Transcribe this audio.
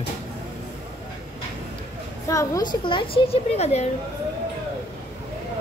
Só azul, chiclete e de brigadeiro.